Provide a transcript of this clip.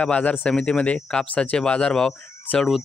बाजार समितीमध्ये कापसाचे बाजारभाव चढ.